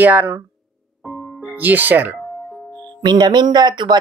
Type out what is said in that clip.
Yisel. Minda-minda tu.